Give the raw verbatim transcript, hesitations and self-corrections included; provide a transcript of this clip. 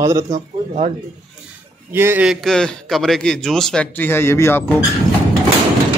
माज़रत का। ये एक कमरे की जूस फैक्ट्री है, ये भी आपको।